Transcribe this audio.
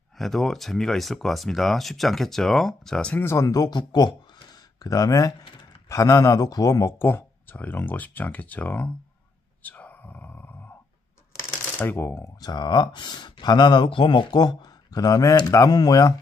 해도 재미가 있을 것 같습니다. 쉽지 않겠죠? 자, 생선도 굽고, 그 다음에 바나나도 구워 먹고, 자, 이런 거 쉽지 않겠죠? 자, 아이고, 자, 바나나도 구워 먹고, 그 다음에 나무 모양.